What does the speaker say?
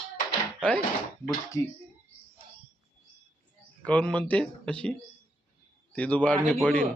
काय बुटकी काऊन म्हणते अशी? ते दुबाड मी पडीन.